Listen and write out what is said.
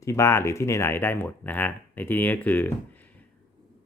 ที่บ้านหรือที่ไหนๆได้หมดนะฮะ ในที่นี้ก็คือ